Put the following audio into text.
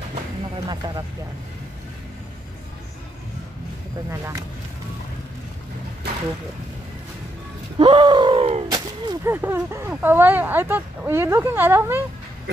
Ano kaya masarap yan? Ito na lang. Buko. Oh, why? I thought, you looking at me?